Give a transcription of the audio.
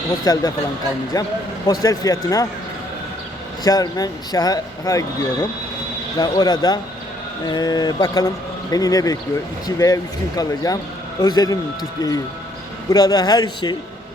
Hostelde falan kalmayacağım. Hostel fiyatına Şarm El Şeyh'e gidiyorum. Ve orada bakalım beni ne bekliyor. 2 veya 3 gün kalacağım. Özledim Türkiye'yi. Burada her şey.